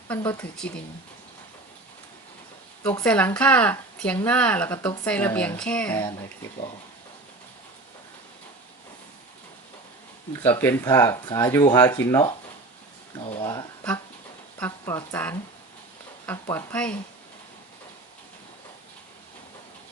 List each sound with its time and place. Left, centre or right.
0.1 s speech: centre
2.8 s speech: centre
10.4 s speech: centre